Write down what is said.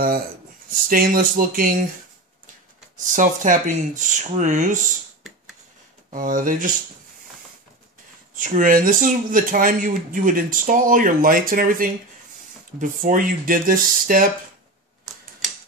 Stainless looking self-tapping screws. They just screw in. This is the time you would install all your lights and everything before you did this step.